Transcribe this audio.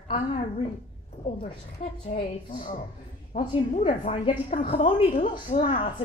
Arie onderschept heeft. Oh. Want die moeder van je, die kan gewoon niet loslaten.